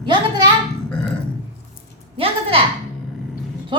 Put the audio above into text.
ஏன் கத்துற? ஏன் கத்துற?